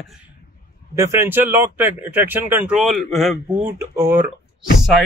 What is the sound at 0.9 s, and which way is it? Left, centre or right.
Speech, centre.